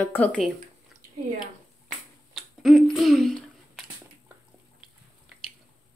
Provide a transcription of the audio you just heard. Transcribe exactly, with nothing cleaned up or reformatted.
A cookie. Yeah.